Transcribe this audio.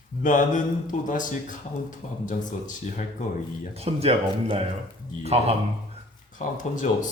나는 또다시 카운터 함정 서치 할 거야. 턴제가 없나요? 예. 가함. 카운터 턴제 없어.